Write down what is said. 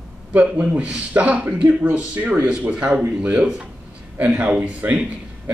But when we stop and get real serious with how we live and how we think and